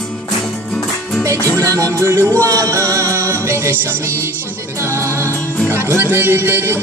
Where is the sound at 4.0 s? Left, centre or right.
Right.